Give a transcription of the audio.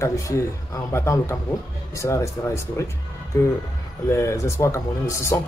Qualifié en battant le Cameroun, et cela restera historique, que les espoirs camerounais ne se sont